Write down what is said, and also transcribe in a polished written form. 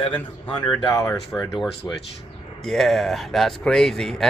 $700 for a door switch. Yeah, that's crazy.